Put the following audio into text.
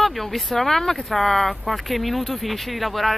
Abbiamo visto la mamma che tra qualche minuto finisce di lavorare.